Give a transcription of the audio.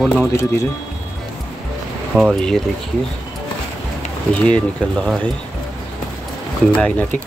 खोल रहा हूँ धीरे धीरे, और ये देखिए ये निकल रहा है मैग्नेटिक।